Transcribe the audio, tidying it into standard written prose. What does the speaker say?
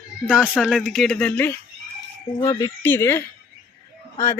ದಾಸವಾಳದ ಗಿಡದಲ್ಲಿ ಹೂವು ಬಿಟ್ಟಿದೆ. ಆದರೆ.